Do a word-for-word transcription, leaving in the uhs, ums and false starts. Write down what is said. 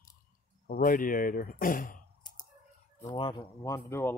a radiator. I want to, want to do a